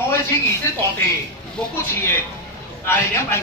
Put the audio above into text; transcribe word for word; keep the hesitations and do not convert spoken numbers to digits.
我青鱼这大块，无骨刺的，来两百。